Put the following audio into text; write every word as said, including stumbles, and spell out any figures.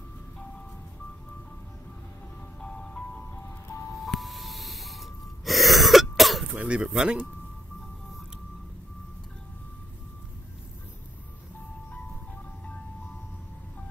Do I leave it running?